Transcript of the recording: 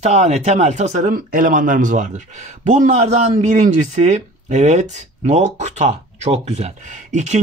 Tane temel tasarım elemanlarımız vardır. Bunlardan birincisi, evet, nokta. Çok güzel.